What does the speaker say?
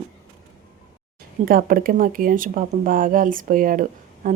ఇంకా అప్పటికే మా కియాన్ష్ పాపం బాగా అలసిపోయాడు.